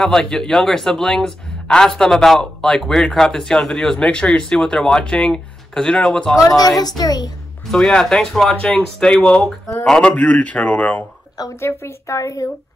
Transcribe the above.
Have like younger siblings, ask them about like weird crap they see on videos. Make sure you see what they're watching, because you don't know what's online. Go to their history. So yeah, thanks for watching. Stay woke. I'm a beauty channel now. Oh, Jeffree Star who?